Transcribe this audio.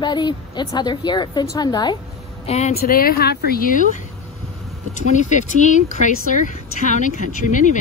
Everybody, it's Heather here at Finch Hyundai, and today I have for you the 2015 Chrysler Town & Country minivan.